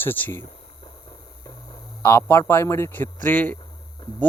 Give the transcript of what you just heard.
এসেছি আপার প্রাইমারির ক্ষেত্রে।